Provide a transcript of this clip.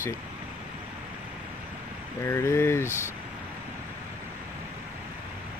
There it is.